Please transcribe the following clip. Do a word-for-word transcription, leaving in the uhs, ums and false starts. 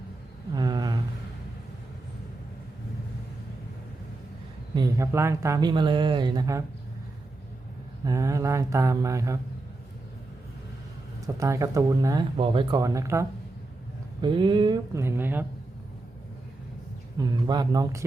อ่า นี่ครับร่างตามพี่มาเลยนะครับ นะร่างตามมาครับ สไตล์การ์ตูนนะ บอกไว้ก่อนนะครับ ปึ๊บเห็นไหมครับ วาดน้อง